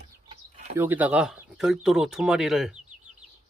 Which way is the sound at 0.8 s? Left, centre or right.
Centre.